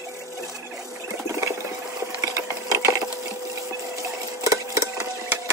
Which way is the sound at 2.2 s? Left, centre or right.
Right.